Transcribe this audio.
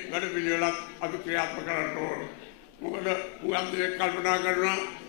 වැඩපිළිවෙලත් අපි ක්‍රියාත්මක කරන්න ඕන. මොකද හුඟක් දෙනෙක් කල්පනා කරනවා.